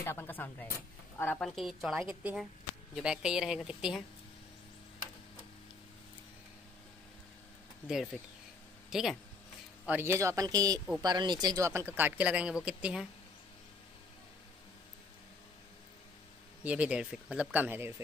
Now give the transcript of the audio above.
अपन का साउंड रहेगा। और अपन की चौड़ाई कितनी है, जो बैक का ये रहेगा कितनी है, 1.5 फीट, ठीक है। और ये जो अपन की ऊपर और नीचे जो अपन का काट के लगाएंगे वो कितनी है, ये भी 1.5 फीट, मतलब कम है 1.5 फीट।